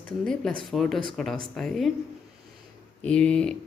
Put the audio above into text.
వస్తుంది, plus photos కూడా వస్తాయి. ఈ.